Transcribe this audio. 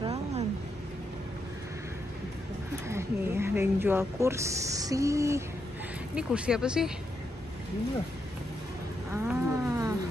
Nih, ada yang jual kursi. Ini kursi apa sih? Iya. Ah.